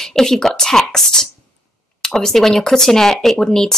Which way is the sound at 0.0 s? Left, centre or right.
Centre.